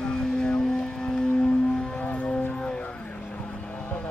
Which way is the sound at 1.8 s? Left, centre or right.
Centre.